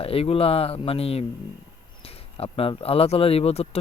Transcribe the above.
এইগুলা মানে আপনার আল্লাহ তাআলার ইবাদতটা।